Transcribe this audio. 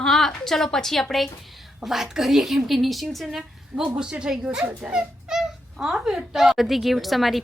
હા, ચલો, પછી આપણે વાત કરીએ, કેમ કે નિશિવ છે ને બહુ ગુસ્સે થઈ ગયો છે અત્યારે. હા બેટા, બધી ગિફ્ટ્સ અમારી.